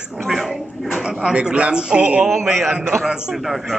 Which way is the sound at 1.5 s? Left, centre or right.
Right.